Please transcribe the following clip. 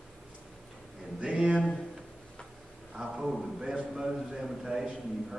And then I pulled the best Moses imitation you've heard.